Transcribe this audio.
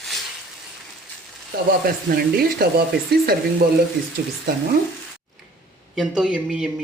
Stove ఆపేస్తున్నానండి. Stove ఆపేసి serving బౌల్లో తీసి చూపిస్తాను. ఎంతో ఎమ్మి ఎమ్మి.